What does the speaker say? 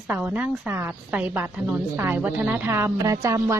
เสานั่งศาสตร์ใส่บาตรถนนสายวัฒนธรรม ประจำวัน